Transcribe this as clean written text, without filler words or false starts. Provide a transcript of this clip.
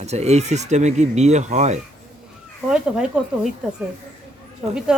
আচ্ছা, এই সিস্টেমে কি বিয়ে হয়? হয়তো ভাই, কত হইতাছে সবই তো।